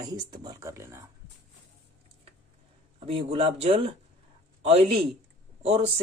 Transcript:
ही इस्तेमाल कर लेना। अब ये गुलाब जल ऑयली और।